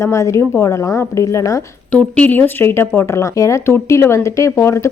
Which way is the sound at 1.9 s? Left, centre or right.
Centre.